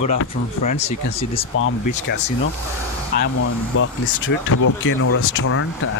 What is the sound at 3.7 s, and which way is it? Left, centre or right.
Speech, left.